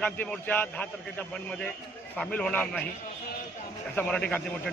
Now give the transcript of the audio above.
क्रांती मोर्चा 10 तारखेच्या बंदमध्ये सामील होणार नाही, याचा मराठी क्रांती मोर्चा.